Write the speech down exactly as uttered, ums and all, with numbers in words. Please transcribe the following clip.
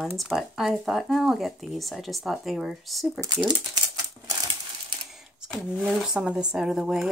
But I thought, oh, I'll get these. I just thought they were super cute. Just gonna move some of this out of the way.